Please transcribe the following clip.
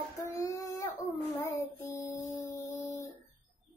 ഉമ്മത്തി.